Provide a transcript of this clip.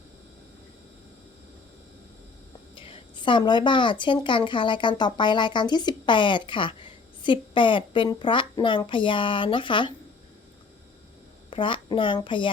300 บาท เช่นกันค่ะ รายการต่อไปรายการที่ 18 ค่ะ 18 เป็นพระนางพญานะคะ พระนางพญา